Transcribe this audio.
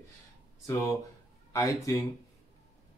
So I think.